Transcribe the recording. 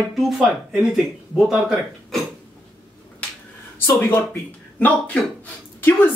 0.25, anything, both are correct. So we got P. Now Q. Q is